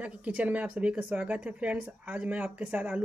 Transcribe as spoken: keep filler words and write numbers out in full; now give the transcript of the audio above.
Kitchen में आप सभी का स्वागत है। फ्रेंड्स, आज मैं आपके साथ आलू।